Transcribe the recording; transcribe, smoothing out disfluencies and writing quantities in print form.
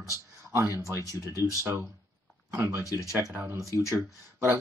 I invite you to do so. I invite you to check it out in the future. But I